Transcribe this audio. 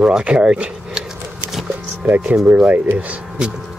Rock art. That kimberlite is.